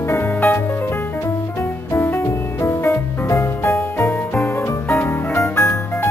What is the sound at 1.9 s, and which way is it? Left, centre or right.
Music, left.